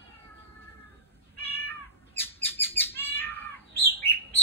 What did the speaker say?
(no speech)